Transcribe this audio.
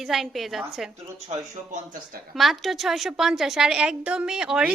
Design পেয়ে যাচ্ছেন। মাত্র 650 টাকা। মাত্র 650। আর একদমই।